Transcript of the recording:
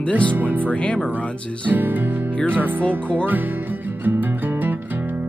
This one for hammer-ons is, here's our full chord.